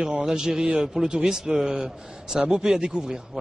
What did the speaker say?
En Algérie pour le tourisme, c'est un beau pays à découvrir.